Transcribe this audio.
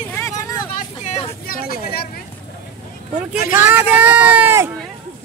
फुल्की खा गए।